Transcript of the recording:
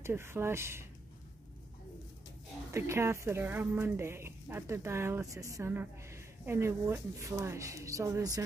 To flush the catheter on Monday at the dialysis center, and it wouldn't flush. So this